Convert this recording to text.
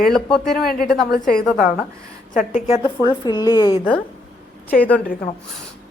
എളുപ്പത്തിന് വേണ്ടിയിട്ട് നമ്മൾ ചെയ്തതാണ്. ചട്ടിക്കകത്ത് ഫുൾ ഫില്ല് ചെയ്തുകൊണ്ടിരിക്കണം.